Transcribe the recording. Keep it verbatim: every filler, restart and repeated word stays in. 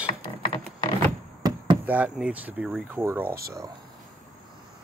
That needs to be recored also.